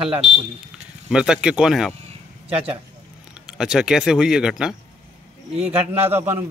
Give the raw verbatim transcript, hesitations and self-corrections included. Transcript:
लाल कोहली। मृतक के कौन हैं आप? चाचा। अच्छा, कैसे हुई ये घटना? ये घटना तो अपन।